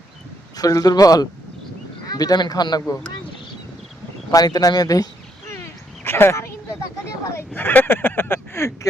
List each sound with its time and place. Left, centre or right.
0.5 s speech: left
2.0 s speech: left
4.3 s speech: left
6.1 s a sound: left
7.3 s speech: left